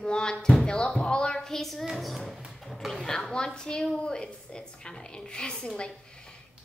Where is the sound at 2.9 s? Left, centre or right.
Centre.